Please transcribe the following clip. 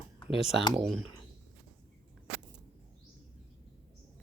เหลือ3องค์